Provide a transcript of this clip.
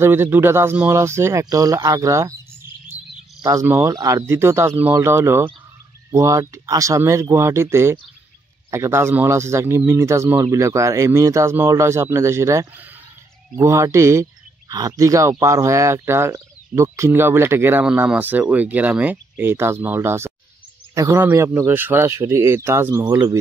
ভিতরে দুটা তাজমহল আছে, একটা হলো আগ্রা তাজমহল, আর দ্বিতীয় তাজমহলটা হলো গুয়াহাটি, আসামের গুয়াহাটিতে একটা তাজমহল আছে, যাকে মিনি তাজমহল বলে কয়। আর এই মিনি তাজমহলটা হচ্ছে আপনাদের সেটা গুয়াহাটি হাতিগাঁও পার হয়ে একটা দক্ষিণগাঁও বলে একটা গ্রামের নাম আছে, ওই গ্রামে এই তাজমহলটা আছে। এখন আমি আপনাকে সরাসরি এই তাজমহলের।